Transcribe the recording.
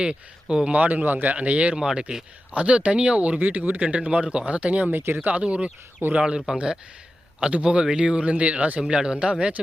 மாடுன்னுவாங்க. அந்த ஏர் மாடுக்கு அதை தனியாக ஒரு வீட்டுக்கு வீட்டுக்கு ரெண்டு ரெண்டு மாடு இருக்கும். அதை தனியாக மேய்க்கிறதுக்கு அது ஒரு ஒரு ஆள் இருப்பாங்க. அது போக வெளியூர்லேருந்து ஏதாவது செம்மறி ஆடு வந்தால் மேய்ச்ச.